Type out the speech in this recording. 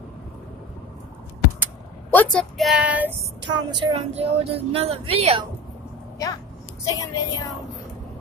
What's up, guys? Thomas here on with another video. Yeah, second video.